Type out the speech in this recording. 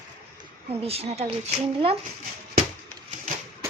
বিছানাটা গুছিয়ে নিলাম।